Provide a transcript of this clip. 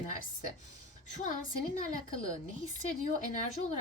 Enerjisi. Şu an seninle alakalı ne hissediyor enerji olarak?